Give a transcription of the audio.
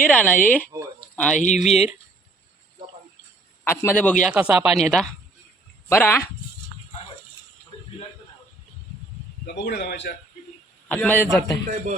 विहीर आहे ना ही? हा, ही विहीर. आतमध्ये बघूया कसा पाणी येता. बरा. बघू ना तमाशा. आतमध्येच जात.